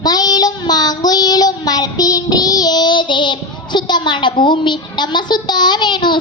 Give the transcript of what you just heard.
மயிலும் மாங்குயிலும் மரத்தின்றி ஏது? சுத்தமான பூமி நம்ம சுத்த வேணும்.